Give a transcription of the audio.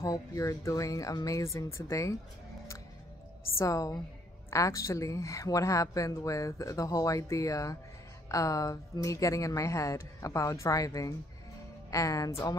Hope you're doing amazing today. So, actually, what happened with the whole idea of me getting in my head about driving and oh.